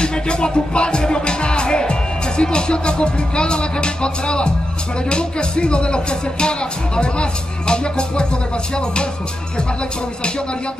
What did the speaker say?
Y me llevo a tu padre de homenaje. Qué situación tan complicada la que me encontraba. Pero yo nunca he sido de los que se cagan. Además, había compuesto demasiados versos que más la improvisación harían.